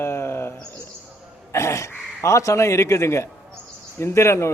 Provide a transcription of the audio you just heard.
ஆசனம் இருக்குதுங்க. இந்திரன்.